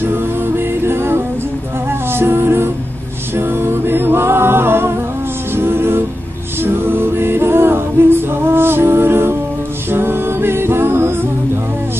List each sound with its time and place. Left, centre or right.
0.8 s music: right
3.3 s a capella: right
5.6 s music: right